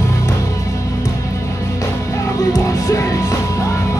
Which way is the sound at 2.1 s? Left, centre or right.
Left.